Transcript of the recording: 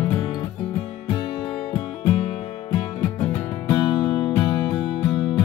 (no speech)